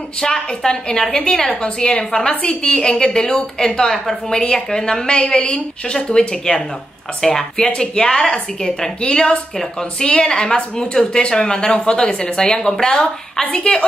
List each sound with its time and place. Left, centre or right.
0.2 s a woman's voice: centre
9.1 s a woman's voice: centre
13.7 s a woman's voice: left